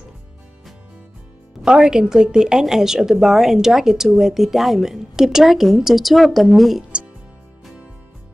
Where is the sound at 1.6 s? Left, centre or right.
Centre.